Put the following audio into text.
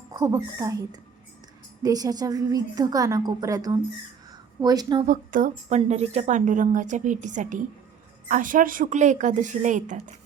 लाखो भक्त आहेत. देशाच्या विविध कानाकोपऱ्यातून वैष्णव भक्त पंढरीच्या पांडुरंगाच्या भेटीसाठी आषाढ शुक्ल एकादशीला येतात.